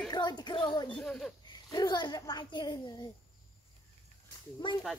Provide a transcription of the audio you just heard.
ក្រូចក្រូចរត់បាជើងមិញ។